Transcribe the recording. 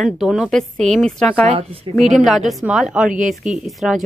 दोनों पे सेम इस तरह का है, मीडियम, लार्ज और स्मॉल। और ये इसकी इस तरह जो।